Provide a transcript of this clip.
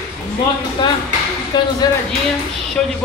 Moto tá ficando zeradinha, show de bola.